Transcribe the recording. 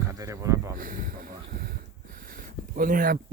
Kaderi buna bağlı büyük baba. Bunu yap.